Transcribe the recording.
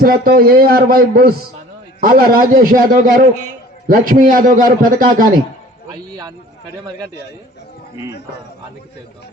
ARY bulls అల్ల రాజేష్ యాదవ్ గారు, లక్ష్మీ యాదవ్ గారు పెదకాకాని.